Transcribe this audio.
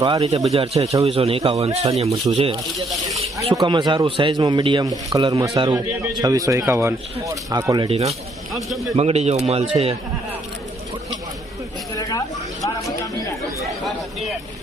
તો આ રીતે બજાર છે. 2651 સાનિયા મરચું છે. સુકામાં સારું, સાઇઝમાં મીડિયમ, કલરમાં સારું. 2651 આ ક્વોલિટીના બંગડી જેવો માલ છે.